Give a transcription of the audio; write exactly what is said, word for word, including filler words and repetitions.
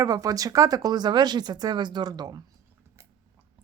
Треба почекати, коли завершиться цей весь дурдом.